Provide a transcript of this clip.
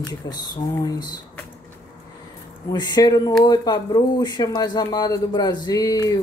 Indicações. Um cheiro no oi pra bruxa mais amada do Brasil.